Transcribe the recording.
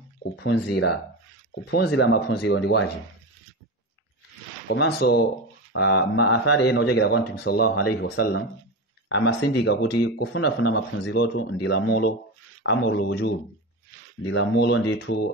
Kuphunzira maphunziro ndi wajibu. Komanso maathari ena ochokera kwa Mtume sallallahu alaihi wasallam amasindika kuti kufunafuna maphunzirotu ndi lamulo, amrul wujub, ndi lamulo ndithu.